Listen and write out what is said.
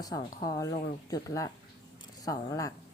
2 คอลงจุดละ 2 หลัก